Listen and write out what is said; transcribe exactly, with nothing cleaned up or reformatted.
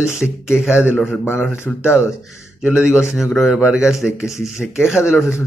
Se queja de los malos resultados. Yo le digo al señor Grover Vargas de que si se queja de los resultados,